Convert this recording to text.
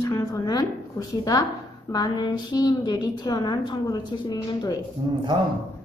장소는 곳이다. 많은 시인들이 태어난 1971년도에. 다음.